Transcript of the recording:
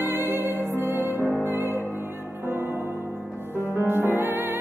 Maybe you know.